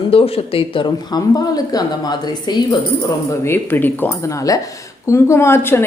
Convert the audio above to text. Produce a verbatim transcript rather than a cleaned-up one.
சந்தோஷத்தை தரும். அம்பாளுக்கு அந்த மாதிரி செய்வதும் ரொம்பவே பிடிக்கும். அதனால் குங்குமார்ச்சனை.